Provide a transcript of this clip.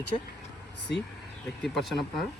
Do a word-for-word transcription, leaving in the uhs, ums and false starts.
C দেখতেই পাচ্ছেন আপনারা।